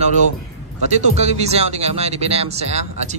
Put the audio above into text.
Audio. Và tiếp tục các cái video thì ngày hôm nay thì bên em sẽ chinh.